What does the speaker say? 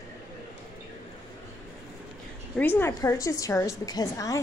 The reason I purchased her is because I